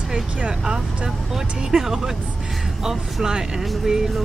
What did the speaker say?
Tokyo after 14 hours of flight, and we look